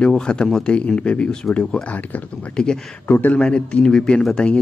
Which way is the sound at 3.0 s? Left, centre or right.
Left.